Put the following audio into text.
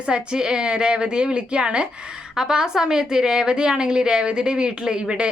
സച്ചി രേവതിയെ വിളിക്കുകയാണ്. അപ്പോൾ ആ സമയത്ത് രേവതി ആണെങ്കിൽ രേവതിയുടെ വീട്ടിൽ ഇവിടെ